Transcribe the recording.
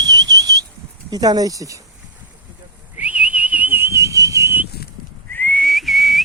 Bir tane eksik.